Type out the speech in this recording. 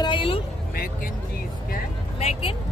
ये लोग? Mac and cheese क्या है? Mac and?